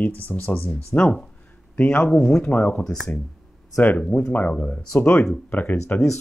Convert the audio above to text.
Estamos sozinhos. Não, tem algo muito maior acontecendo. Sério, muito maior, galera. Sou doido para acreditar nisso?